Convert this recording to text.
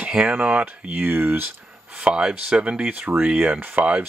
Cannot use 573 and 5.